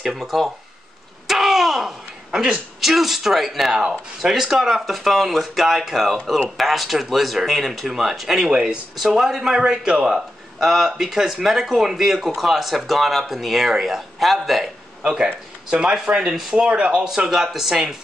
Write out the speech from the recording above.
Give him a call. I'm just juiced right now. So I just got off the phone with Geico, a little bastard lizard, paying him too much. Anyways, so why did my rate go up? Because medical and vehicle costs have gone up in the area. Have they? Okay. So my friend in Florida also got the same thing.